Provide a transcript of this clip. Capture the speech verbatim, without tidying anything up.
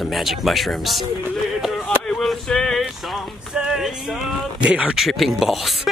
The magic mushrooms. Later I will say something. They are tripping balls.